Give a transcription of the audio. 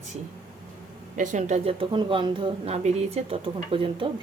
বেসনটা যতক্ষণ গন্ধ না বেরিয়েছে ততক্ষণ পর্যন্ত।